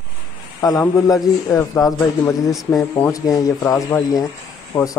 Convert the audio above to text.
अल्हम्दुलिल्लाह जी, फ़राज़ भाई की मजलिस में पहुंच गए हैं। ये फ़राज़ भाई हैं और।